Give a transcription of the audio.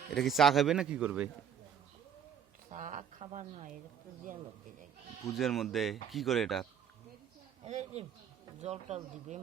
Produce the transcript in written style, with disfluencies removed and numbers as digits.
এটা কি চা খাবে না কি করবে? চা খাবার নয়, এটা পূজার মধ্যে যাই। পূজার মধ্যে কি করে এটা? এটা যে জল টল দিবে।